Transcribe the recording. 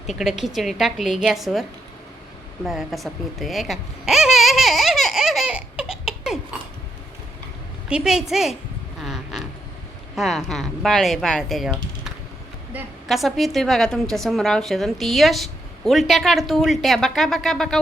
तिकडे खिचडी टाकली गॅसवर. बघा कसा पितोय आहे का? ती प्यायचंय. हां हां हां हां, बाळ आहे बाळ त्याच्यावर. कसा पितोय बघा तुमच्या समोर औषध. आणि ती यश उलट्या काढतो, उलट्या, बका बका बका.